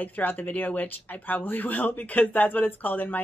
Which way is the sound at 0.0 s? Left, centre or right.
Left.